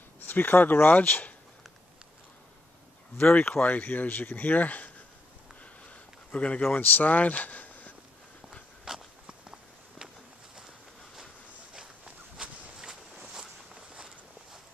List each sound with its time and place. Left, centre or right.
0.2 s speech: left
3.3 s speech: left
6.3 s speech: left
6.8 s speech: left
8.9 s walk: centre
11.7 s walk: centre